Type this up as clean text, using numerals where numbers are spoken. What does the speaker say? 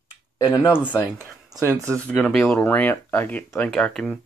And another thing, since this is going to be a little rant, I think I can